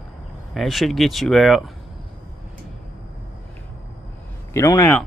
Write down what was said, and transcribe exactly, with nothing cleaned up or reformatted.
That should get you out. Get on out.